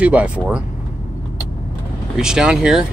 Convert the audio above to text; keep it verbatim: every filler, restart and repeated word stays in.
two by four, reach down here.